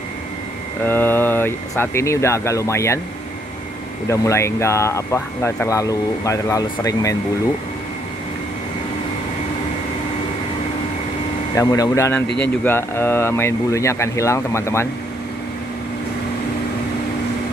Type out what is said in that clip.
Saat ini udah agak lumayan, udah mulai nggak terlalu sering main bulu. Dan mudah-mudahan nantinya juga main bulunya akan hilang teman-teman.